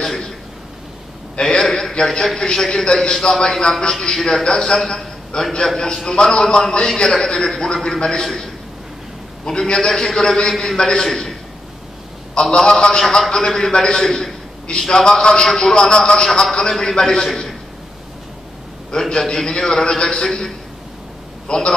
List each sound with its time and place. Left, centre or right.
0.0 s a man's voice: centre
1.3 s a man's voice: centre
9.5 s a man's voice: centre
12.4 s a man's voice: centre
18.9 s a man's voice: centre